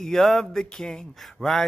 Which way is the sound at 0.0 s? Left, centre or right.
Centre.